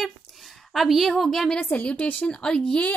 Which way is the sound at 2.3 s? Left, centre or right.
Left.